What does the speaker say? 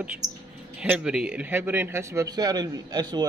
حبري، الحبري نحسبه بسعر الأسود.